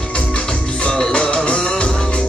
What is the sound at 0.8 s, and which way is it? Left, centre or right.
Music, left.